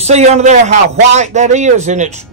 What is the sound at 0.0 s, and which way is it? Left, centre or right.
A man's voice, centre.